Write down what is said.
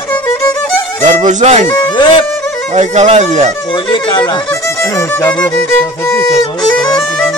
Καρποζάνη. Πάει καλά η δουλειά; Πολύ καλά. Και αύριο θα έρθεις, θα πάρω.